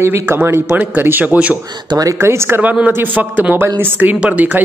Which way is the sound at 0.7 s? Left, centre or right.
Right.